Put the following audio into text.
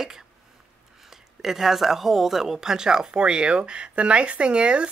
It has a hole that will punch out for you. The nice thing is